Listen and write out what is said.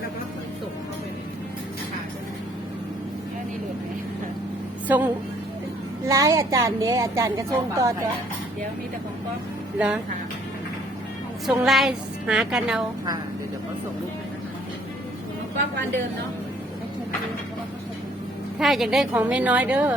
แล้วก็ส่งเข้าไปในค่ะ แค่นี้หลุดไหม ส่งไลน์อาจารย์เนี่ยอาจารย์ก็ส่งต่อตัว เดี๋ยวมีแต่ของก๊อฟ เหรอ ค่ะ ส่งไลน์หากันเอา ค่ะ เดี๋ยวเขาส่งรูปให้นะคะ ของก๊อฟอันเดิมเนาะ ถ้าอยากได้ของแม่น้อยเด้อ